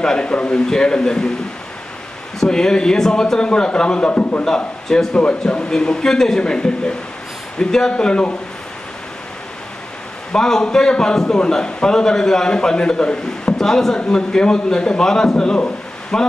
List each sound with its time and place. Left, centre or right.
0.0 s a man's voice: centre
2.4 s a man's voice: centre; by 4.5 s left
4.5 s a man's voice: centre
10.3 s a man's voice: centre